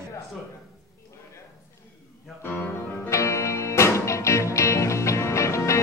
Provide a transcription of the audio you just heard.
Let's do it. Yep.